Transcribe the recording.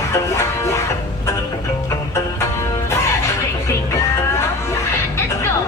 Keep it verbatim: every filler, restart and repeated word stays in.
Sexy girls, let's go.